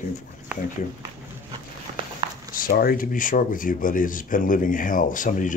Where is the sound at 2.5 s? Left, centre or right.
Left.